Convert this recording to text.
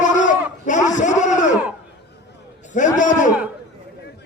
వారి సోదరుడు రవిబాబు.